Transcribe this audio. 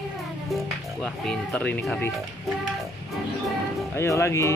Wah, pinter ini Kavi. Ayo lagi.